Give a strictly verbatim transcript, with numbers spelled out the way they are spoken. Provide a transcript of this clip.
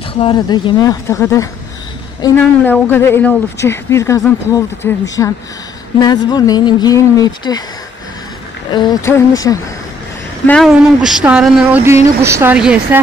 Artıqlarıdır, yemək artığıdır. İnanın, o qədər elə olub ki, bir qazan plov da tökmüşəm. Məcbur neynim, yeyilməyibdir. E, tökmüşəm. Mən onun quşlarını, o düyünü quşlar yesə,